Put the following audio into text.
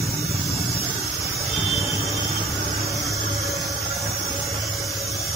(no speech)